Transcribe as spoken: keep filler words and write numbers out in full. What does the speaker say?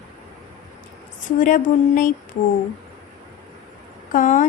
சுரபுன்னைப் பூ.